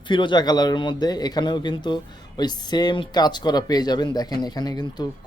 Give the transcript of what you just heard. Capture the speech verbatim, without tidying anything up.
ফিরোজা কালারের মধ্যে, এখানেও কিন্তু ওই সেম কাজ করা পেয়ে যাবেন। দেখেন এখানে কিন্তু।